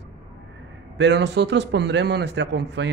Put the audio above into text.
Pero nosotros pondremos nuestra